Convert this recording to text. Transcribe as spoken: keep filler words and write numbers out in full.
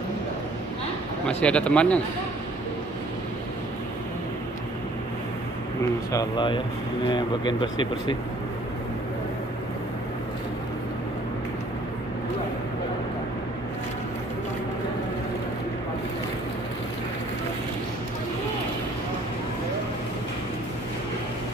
Masih ada temannya? Hmm, Masya Allah ya, ini bagian bersih-bersih.